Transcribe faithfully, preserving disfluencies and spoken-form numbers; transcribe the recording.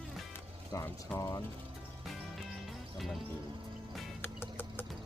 สามช้อน กำลังดี